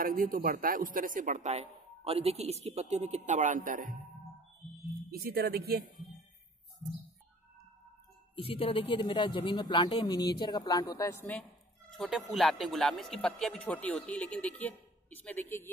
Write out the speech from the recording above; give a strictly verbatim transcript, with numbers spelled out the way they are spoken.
रख दिए तो बढ़ता है, उस तरह से बढ़ता है। और देखिए इसकी पत्तियों में कितना बड़ा अंतर है। इसी तरह देखिए इसी तरह देखिए मेरा ज़मीन में प्लांट है, ये मिनिएचर का प्लांट होता है, इसमें छोटे फूल आते हैं गुलाब में, इसकी पत्तियां भी छोटी होती है, लेकिन देखिए इसमें देखिए ये।